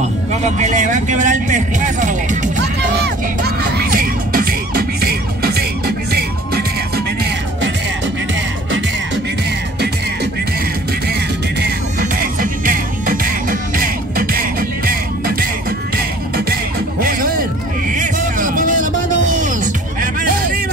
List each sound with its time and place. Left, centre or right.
0.3 s a man's voice: right
3.0 s music: right
12.2 s music: right
17.9 s music: right